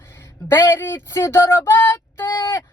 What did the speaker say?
Беріться до роботи!